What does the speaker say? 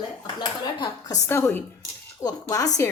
आपला पराठा खस्ता होईल, वास येणार.